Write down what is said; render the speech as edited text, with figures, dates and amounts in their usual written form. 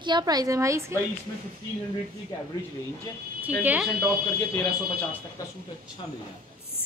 क्या प्राइस है भाई इसके? भाई इसमें 1500 की एक एवरेज रेंज है, ठीक है। 10% ऑफ करके 1350 तक का सूट अच्छा मिल जाता है।